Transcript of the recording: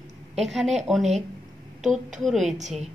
এখানে অনেক তথ্য রয়েছে।